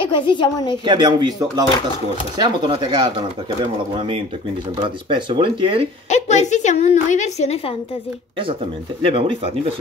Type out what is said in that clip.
E questi siamo noi che abbiamo visto la volta scorsa. Siamo tornati a Gardaland perché abbiamo l'abbonamento e quindi siamo tornati spesso e volentieri. E questi siamo noi versione fantasy. Esattamente, li abbiamo rifatti in versione